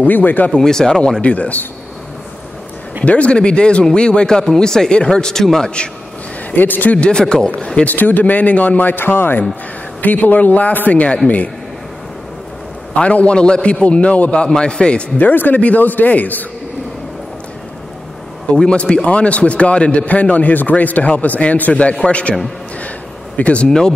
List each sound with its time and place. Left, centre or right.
0.0 s speech: left
0.5 s speech: centre
1.2 s a man's voice: left
3.1 s a man's voice: left
6.5 s speech: left
7.0 s a man's voice: centre
7.9 s speech: left
10.0 s speech: left
12.9 s a man's voice: left
15.1 s speech: left
18.5 s a man's voice: left
23.3 s a man's voice: left